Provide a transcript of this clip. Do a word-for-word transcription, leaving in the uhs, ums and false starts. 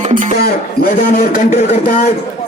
तर मैदानावर कंट्रोल करतायत.